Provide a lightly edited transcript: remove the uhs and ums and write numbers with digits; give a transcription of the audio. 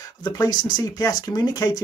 of the police and CPS communicating.